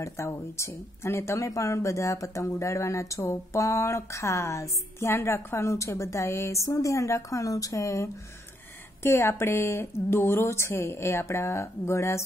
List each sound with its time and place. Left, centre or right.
0.0 s speech: left
9.0 s speech: left